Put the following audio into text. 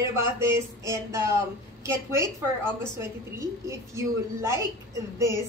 About this and can't wait for August 23. If you like this.